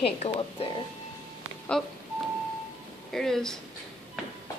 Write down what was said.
Can't go up there. Oh, here it is.